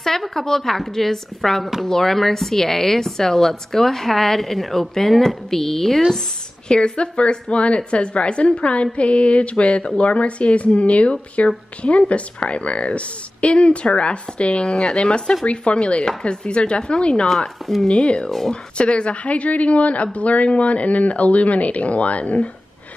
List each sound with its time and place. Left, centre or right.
0.3 s a woman's voice: centre
6.7 s a woman's voice: left
17.3 s a woman's voice: centre
17.8 s a woman's voice: left